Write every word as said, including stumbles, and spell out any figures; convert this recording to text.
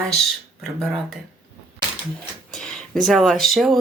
Прибирати. Взяла ще.